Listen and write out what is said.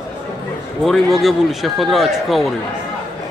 ორი მოგებული შეხვედრა აჩუქა ორივე.